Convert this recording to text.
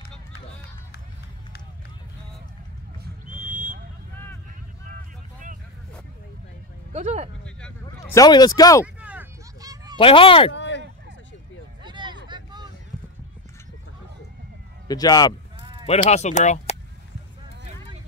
Go do it. Zoe, let's go. Play hard. Good job. Way to hustle, girl.